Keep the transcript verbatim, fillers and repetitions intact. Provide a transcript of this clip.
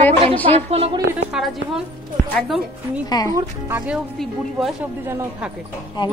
প্রার্থনা করি এটা সারা জীবন একদম মৃত্যুর আগে অবধি, বুড়ি বয়স অবধি যেন থাকে।